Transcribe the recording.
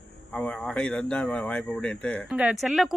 அவன் ஆக இதுதான் வாய்ப்பு அப்படின்ட்டு. அங்கே செல்ல.